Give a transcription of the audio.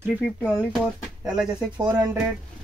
350 only for ಎಲ್ಲ जैसे 400।